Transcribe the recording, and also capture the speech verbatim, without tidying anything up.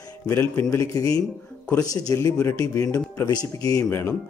വിരൽ പിൻവലിക്കുകയും കുറച്ച് ജെല്ലി പുരട്ടി വീണ്ടും പ്രവേശിപ്പിക്കുകയും വേണം.